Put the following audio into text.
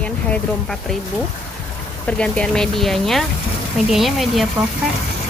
Hydro 4000, pergantian medianya media Profex.